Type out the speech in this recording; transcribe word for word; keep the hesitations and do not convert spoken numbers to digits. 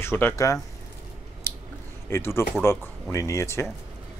একশো টাকা। এই দুটো প্রোডাক্ট উনি নিয়েছে।